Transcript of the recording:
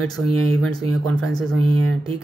हुई हैं, इवेंट्स हुई हैं, कॉन्फ्रेंसेज हुई हैं, ठीक।